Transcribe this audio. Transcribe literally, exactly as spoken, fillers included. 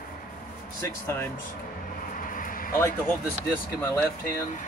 Six times. I like to hold this disc in my left hand.